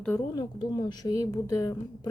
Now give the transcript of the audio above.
Подарунок, думаю, що їй буде.